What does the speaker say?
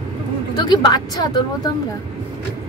তো কি বাচ্চা তোর মতো আমরা?